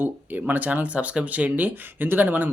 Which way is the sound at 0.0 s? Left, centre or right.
Right.